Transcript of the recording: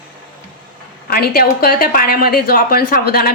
आणि त्या उकळत्या पाण्यामध्ये जो आपण साबुदाणा